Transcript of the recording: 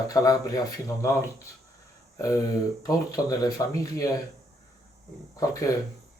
Calabria fino a nord, porto nelle famiglie qualche